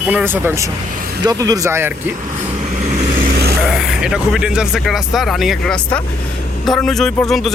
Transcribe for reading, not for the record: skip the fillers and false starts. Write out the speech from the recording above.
15% যতদূর যায় আর কি। এটা খুবই ডেঞ্জারাস একটা রাস্তা, রানিং একটা রাস্তা। ধরেন ওই পর্যন্ত।